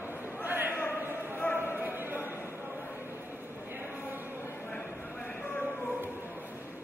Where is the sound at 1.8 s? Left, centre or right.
Right.